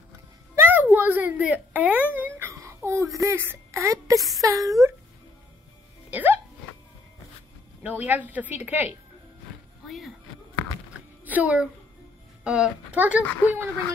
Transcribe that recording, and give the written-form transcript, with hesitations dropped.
That wasn't the end of this episode. Is it? No, we have to defeat the cave. Oh, yeah. So, Torture, who you want to bring on?